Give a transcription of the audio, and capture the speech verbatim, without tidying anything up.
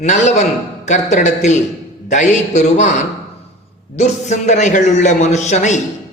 நல்லவன் கர்த்தரிடத்தில் தயை பெறுவான், துர்சிந்தனைகளுள்ள மனுஷனை.